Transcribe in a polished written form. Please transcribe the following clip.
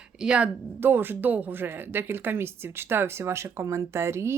Я дуже довго вже декілька місяців читаю всі ваші коментарі.